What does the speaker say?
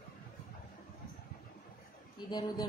इधर उधर।